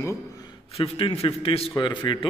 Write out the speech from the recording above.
1550 square feet.